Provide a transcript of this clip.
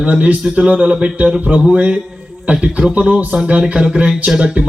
నన్ను ఈ స్థితిలో నిలబెట్టారు. ప్రభువే అట్టి కృపను సంఘానికి అనుగ్రహించాడు. అట్టి.